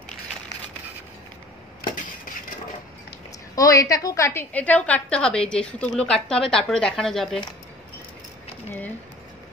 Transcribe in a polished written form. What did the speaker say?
ও এটাকেও কাটিং, এটাও কাটতে হবে, যে সুতোগুলো কাটতে হবে, তারপরে দেখানো যাবে। হ্যাঁ।